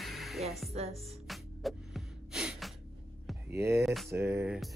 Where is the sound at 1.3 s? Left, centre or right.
Centre.